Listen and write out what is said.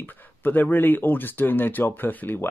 But they're really all just doing their job perfectly well.